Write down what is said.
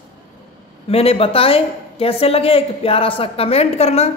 मैंने बताए, कैसे लगे एक प्यारा सा कमेंट करना।